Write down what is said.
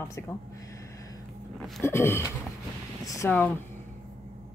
Popsicle. So.